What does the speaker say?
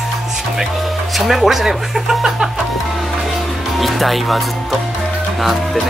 しょめこ俺じゃねえわ。痛いわずっとなんてね。